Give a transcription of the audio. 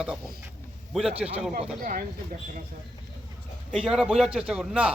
তখন বোঝার চেষ্টা করুন কথাটা, এই জায়গাটা বোঝার চেষ্টা করুন না।